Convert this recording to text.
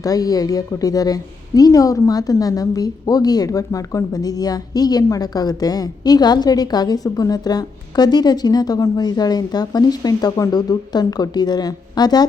ಈ ಐಡಿಯಾ ಕೊಟ್ಟಿದ್ದಾರೆ. ನೀನು ಅವ್ರ ಮಾತನ್ನ ನಂಬಿ ಹೋಗಿ ಎಡವಟ್ ಮಾಡ್ಕೊಂಡು ಬಂದಿದ್ಯಾ, ಈಗೇನು ಮಾಡೋಕ್ಕಾಗುತ್ತೆ? ಈಗ ಆಲ್ರೆಡಿ ಕಾಗೆ ಸುಬ್ಬನ ಹತ್ರ ಕದ್ದಿರೋ ಚಿನ್ನ ತಗೊಂಡು ಬಂದಿದ್ದಾಳೆ ಅಂತ ಪನಿಷ್ಮೆಂಟ್ ತಗೊಂಡು ದುಡ್ಡು ತಂದು ಕೊಟ್ಟಿದ್ದಾರೆ. ಅದಾದ.